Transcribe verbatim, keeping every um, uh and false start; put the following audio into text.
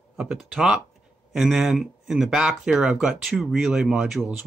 up at the top. And then in the back there, I've got two relay modules.